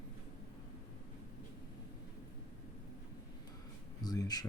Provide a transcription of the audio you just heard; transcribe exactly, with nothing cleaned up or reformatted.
З іншої.